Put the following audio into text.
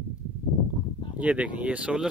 ये देखें, ये सोलर।